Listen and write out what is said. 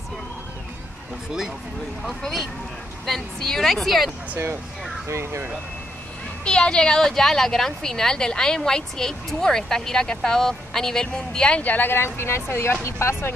Hopefully. Hopefully. Then see you next year. 2, 3, here we go. Y ha llegado ya la gran final del IMYTA Tour, esta gira que ha estado a nivel mundial. Ya la gran final se dio aquí paso en